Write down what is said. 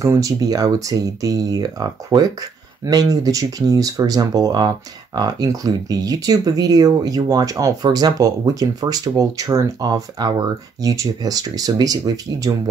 Going to be, I would say, the quick menu that you can use. For example, include the YouTube video you watch. Oh, for example, we can first of all turn off our YouTube history. So basically, if you don't